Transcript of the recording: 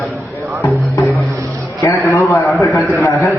எனக்கு 100 ரூபாய் அன்பளிப்பளித்திருக்கிறார்கள்.